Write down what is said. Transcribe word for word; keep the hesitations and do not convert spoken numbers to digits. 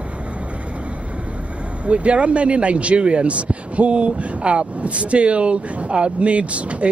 We, there are many Nigerians who uh, still uh, need.